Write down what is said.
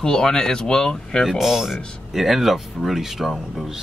Cool on it as well. Here for all this. It ended up really strong. Those.